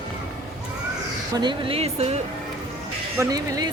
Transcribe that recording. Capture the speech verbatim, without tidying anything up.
วันนี้วิลลี่ซื้อ วันนี้วิลลี่